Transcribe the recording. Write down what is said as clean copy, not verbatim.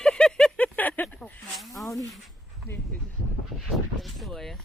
เอานี่ นี่สวยอะ